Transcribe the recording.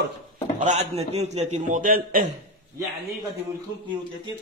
راه عندنا 32 موديل، يعني غادي نقول لكم 32.